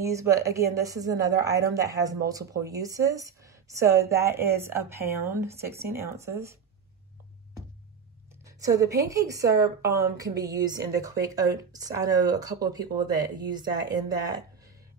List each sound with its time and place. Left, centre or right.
0.0 s speech: centre
8.5 s speech: centre